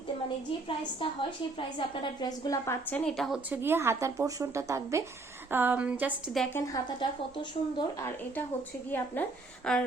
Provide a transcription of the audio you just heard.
মানে যে প্রাইসটা হয় সেই প্রাইসে আপনারা ড্রেসগুলো পাচ্ছেন। এটা হচ্ছে গিয়ে হাতার পোর্শনটা থাকবে, জাস্ট দেখেন হাতাটা কত সুন্দর। আর এটা হচ্ছে গিয়ে আপনার আর।